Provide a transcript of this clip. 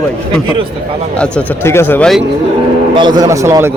আচ্ছা আচ্ছা, ঠিক আছে ভাই, ভালো থাকেন, আসসালামু আলাইকুম।